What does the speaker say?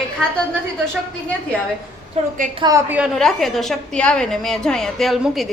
ખાતો જ નથી તો શક્તિ ક્યાંથી આવે? થોડુંક કંઈક ખાવા પીવાનું રાખે તો શક્તિ આવે ને. મેં જો અહીંયા તેલ મૂકી દીધું.